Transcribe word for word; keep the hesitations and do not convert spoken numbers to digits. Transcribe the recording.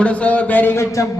थोडस बॅरिगेटच्या.